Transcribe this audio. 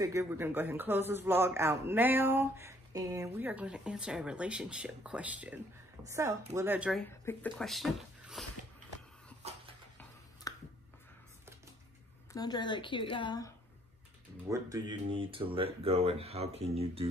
Figured we're gonna go ahead and close this vlog out now, and we are going to answer a relationship question. So we'll let Dre pick the question. Don't Dre look cute, y'all? What do you need to let go and how can you do